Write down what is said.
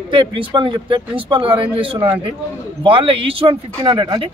ప్రిన్సిపల్ని చెప్తే ప్రిన్సిపల్ గారు ఏం చేస్తున్నారంటే వాళ్ళే ఈచ్ వన్ 1500 అంటే.